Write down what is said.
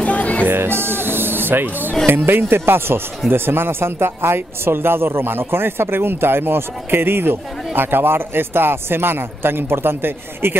Es 6. En 20 pasos de Semana Santa hay soldados romanos. Con esta pregunta hemos querido acabar esta semana tan importante y que